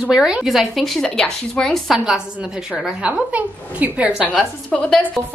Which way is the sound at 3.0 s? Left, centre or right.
Right.